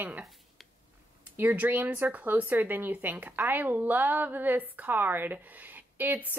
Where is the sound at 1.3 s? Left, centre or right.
Right.